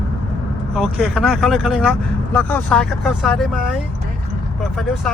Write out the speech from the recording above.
โอเคข้างหน้าเขาเลยเขาเร่งแล้วเราเข้าซ้ายครับเข้าซ้ายได้ไหม ได้ค่ะ เปิดไฟเลี้ยวซ้าย